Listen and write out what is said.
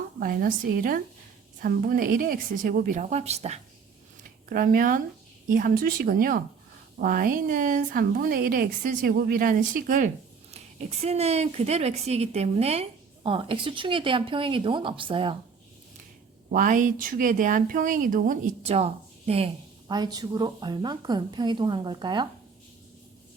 마이너스 1은 3분의 1의 x제곱이라고 합시다. 그러면 이 함수식은요. Y는 3분의 1의 x제곱이라는 식을 x는 그대로 x이기 때문에 x축에 대한 평행이동은 없어요. Y축에 대한 평행이동은 있죠. 네, y축으로 얼만큼 평행이동한 걸까요?